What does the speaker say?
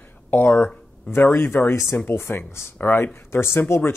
are very, very simple things, all right? They're simple